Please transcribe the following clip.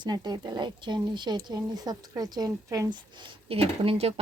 నచ్చినట్టయితే లైక్ చేయండి, షేర్ చేయండి, సబ్స్క్రైబ్ చేయండి ఫ్రెండ్స్. ఇది ఎప్పటి నుంచో.